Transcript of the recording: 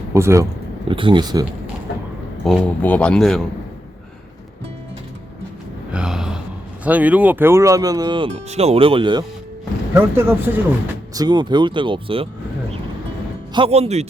보세요. 이렇게 생겼어요. 뭐가 많네요. 야, 사장님 이런 거 배우려면은 시간 오래 걸려요? 배울 데가 없어 지금. 지금은 배울 데가 없어요? 네. 학원도.